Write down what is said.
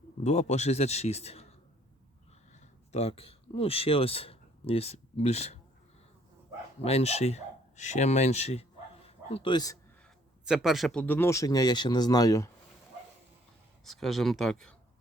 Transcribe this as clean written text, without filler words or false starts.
2 по 66. Так, ну ще ось є більш менший, ще менший. Ну, тобто, це перше плодоношення, я ще не знаю. Скажімо так.